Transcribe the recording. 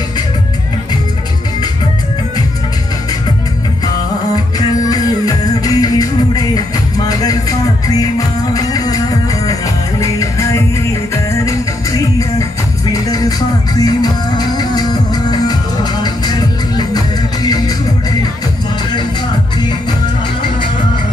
ആറ്റൽ നബിയുടെ മകൾ ഫാത്തിമ, അലി ഹൈദറിൻ പ്രിയ വിടൽ ഫാത്തിമ. ആറ്റൽ നബിയുടെ മകൾ ഫാത്തിമ.